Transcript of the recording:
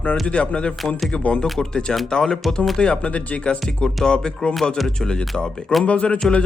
আপনারা যদি আপনাদের ফোন থেকে বন্ধ করতে চান, তাহলে প্রথমতই আপনাদের যে কাজটি করতে হবে, ক্রোম ব্রাউজারে চলে যেতে হবে। ক্রোম ব্রাউজারে চলে।